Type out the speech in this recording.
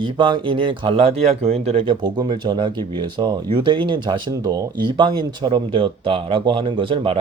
이방인인 갈라디아 교인들에게 복음을 전하기 위해서 유대인인 자신도 이방인처럼 되었다라고 하는 것을 말합니다.